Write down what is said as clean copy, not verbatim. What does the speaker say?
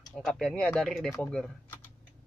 Lengkap ya, ini ada rear defogger.